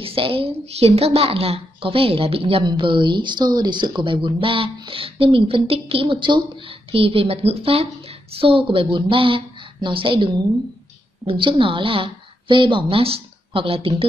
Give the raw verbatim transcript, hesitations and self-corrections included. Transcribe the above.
Sẽ khiến các bạn là có vẻ là bị nhầm với so desu của bài bốn mươi ba. Nên mình phân tích kỹ một chút thì về mặt ngữ pháp, so của bài bốn mươi ba nó sẽ đứng đứng trước nó là v bỏ masu hoặc là tính từ.